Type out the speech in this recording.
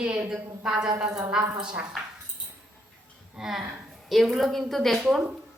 দেখুন তাজা তাজা লাফা শাক। হ্যাঁ, এগুলো কিন্তু দেখুন।